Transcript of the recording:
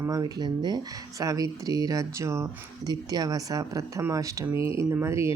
அம்மா வீட்டிலேருந்து சாவித்ரி, ரஜோ, தித்யாவசா, பிரதமாஷ்டமி இந்த மாதிரி.